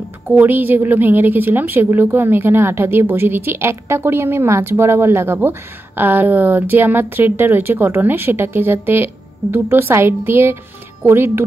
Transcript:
কড়ি যেগুলো ভেঙে রেখেছিলাম সেগুলোকেও আমি এখানে আঠা দিয়ে বসিয়ে দিচ্ছি। একটা কড়ি আমি মাঝ বরাবর লাগাবো, আর যে আমার থ্রেডটা রয়েছে কটনের সেটাকে যাতে দুটো সাইড দিয়ে কড়ির।